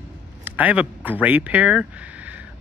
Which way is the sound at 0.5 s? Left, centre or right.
Right.